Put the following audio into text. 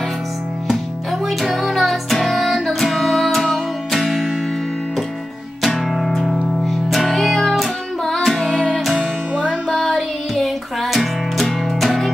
And we do not stand alone. We are one body in Christ.